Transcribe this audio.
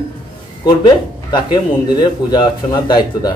করবে, তাকে মন্দিরের পূজা অর্চনার দায়িত্ব দেওয়া।